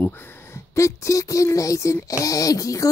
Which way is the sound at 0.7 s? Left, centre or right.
Left.